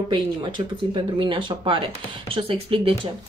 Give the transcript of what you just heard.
Pe inimă, cel puțin pentru mine așa pare. Și o să explic de ce.